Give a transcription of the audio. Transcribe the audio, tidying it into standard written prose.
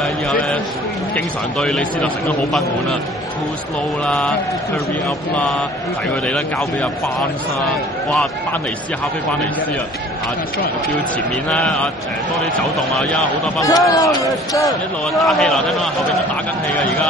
依家咧經常對李斯特城都好不滿啊，too slow 啦，hurry up 啦，提佢哋咧交俾阿班沙，哇，班尼斯哈菲班尼斯啊，啊叫前面咧啊多啲走動啊，依家好多不滿，一路打氣啦，聽到後邊都打緊氣嘅而家。